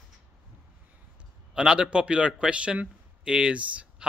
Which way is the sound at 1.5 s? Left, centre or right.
Centre.